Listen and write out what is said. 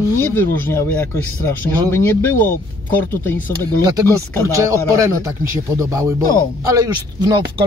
Nie wyróżniały jakoś strasznie, żeby nie było kortu tenisowego, Dlatego kurczę, Oppo Reno tak mi się podobały, bo ale już w